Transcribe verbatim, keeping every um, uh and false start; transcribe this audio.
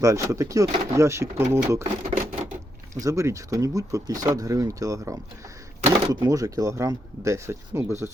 Далі такий от ящик колодок. Заберіть хто-нибудь, по п'ятдесят гривень кілограм. Їх тут може кілограм десять. Ну, без.